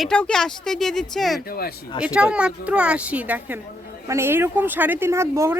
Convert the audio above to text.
এটাও কি 80-তে দিয়ে দিচ্ছেন? এটাও মাত্র 80। দেখেন মানে এইরকম 3.5 হাত বহরের।